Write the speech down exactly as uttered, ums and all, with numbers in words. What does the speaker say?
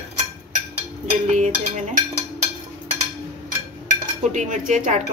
जो लिए थे मैंने, कुटी मिर्चें, चाट।